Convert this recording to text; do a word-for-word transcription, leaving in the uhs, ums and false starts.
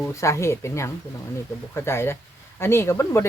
สาเหตุเป็นหยังพี่น้องอันนี้ก็บ่เข้าใจได้ออันนี้ก็มันบ่ได้